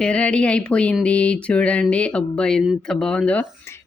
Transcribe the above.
Ready అయిపోయింది చూడండి. అబ్బా ఎంత బాగుందో.